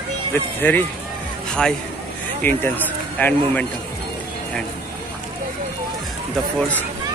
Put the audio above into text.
With very high intense and momentum, and the force.